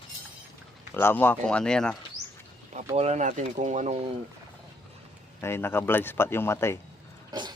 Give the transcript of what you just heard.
Wala mo ah, kung ano yan ah. Papawalan natin kung anong Ay, naka-blind spot yung mata eh.